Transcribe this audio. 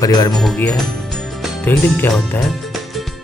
परिवार में हो गया है। तो एक दिन क्या होता है।